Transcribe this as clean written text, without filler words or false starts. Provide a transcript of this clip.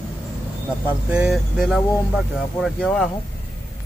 La parte de la bomba que va por aquí abajo.